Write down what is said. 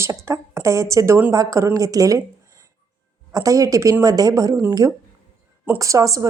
शकता. आता याचे दोन भाग करून घेतलेले. आता हे टिफिनमध्ये भरून घेऊ. मग सॉस.